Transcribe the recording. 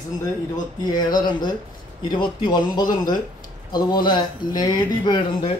ഉണ്ട്, 27 ഉണ്ട്, 29 ഉണ്ട്. അതുപോലെ ലേഡി ബേർഡ് ഉണ്ട്.